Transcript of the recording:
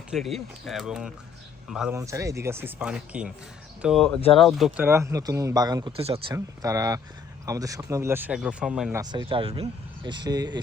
Lady এবং ভালো মানের চারা। এদিকে আছে ইস্পাহানি কিং। তো যারা উদ্যোক্তারা নতুন বাগান করতে চাচ্ছেন তারা আমাদের স্বপ্নবিলাস agro farm and নার্সারিতে আসবেন, এসে।